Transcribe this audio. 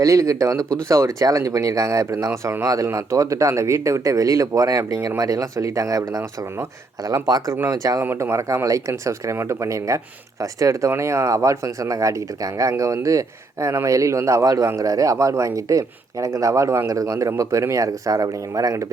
எழில்கிட்ட வந்து புதுசாக ஒரு சேலஞ்சு பண்ணியிருக்காங்க அப்படின்னு தாங்க சொல்லணும். அதில் நான் தோற்றுட்டு அந்த வீட்டை விட்டு வெளியில் போகிறேன் அப்படிங்கிற மாதிரி எல்லாம் சொல்லிட்டாங்க அப்படின்னு தாங்க சொல்லணும். அதெல்லாம் பார்க்குறதுக்கு நம்ம சேனலை மட்டும் மறக்காமல் like and subscribe மட்டும் பண்ணிடுங்க. ஃபஸ்ட்டு எடுத்தவொடனே அவார்ட் ஃபங்க்ஷன் தான் காட்டிக்கிட்டு இருக்காங்க. அங்கே வந்து நம்ம எழில் வந்து அவார்டு வாங்குறாரு. அவார்டு வாங்கிட்டு எனக்கு இந்த அவார்டு வாங்குறதுக்கு வந்து ரொம்ப பெருமையாக இருக்குது சார் அப்படிங்கிற மாதிரி அங்கிட்டு.